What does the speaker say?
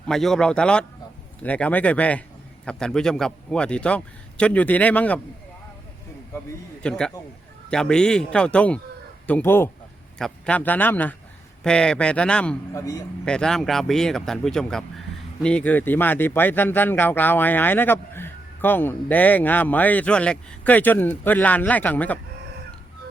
มาอยู่กับเราตลอด และก็ไม่เคยแพ้ครับท่านผู้ชมครับว่าที่ต้องชนอยู่ที่ไหนมั้งครับ กระบี่ จนกะ จาบีเท่าตรงตุงโพครับตามสนามนะแพ้สนาม กระบี่ แพ้สนามกราบีกับท่านผู้ชมครับ นี่คือตีมาตีไปสั้นๆกล่าวๆหายๆนะครับ ข้องแดงอ่ะไหมส่วนเล็กเคยชนเอินลานไล่ครั้งไหมครับ